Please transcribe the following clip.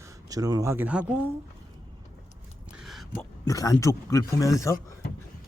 주름을 확인하고 뭐 이렇게 안쪽을 보면서.